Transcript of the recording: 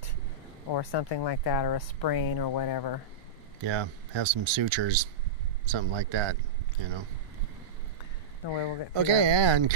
Or something like that, or a sprain or whatever. Yeah, have some sutures, something like that, you know. And we will get through that. Okay, and